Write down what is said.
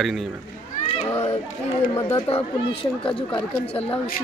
नहीं है मैम। ये मतदाता पुनरीक्षण का जो कार्यक्रम चल रहा है उसी।